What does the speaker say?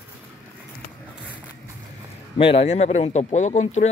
Mira, alguien me preguntó, ¿puedo construir